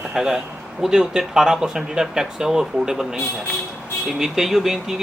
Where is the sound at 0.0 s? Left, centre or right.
Centre.